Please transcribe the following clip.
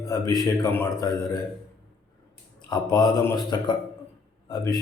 ಅಭಿಷೇಕ ಮಾಡ್ತಾ ಇದ್ದಾರೆ. ಅಪಾದ ಮಸ್ತಕ ಅಭಿಷೇಕ.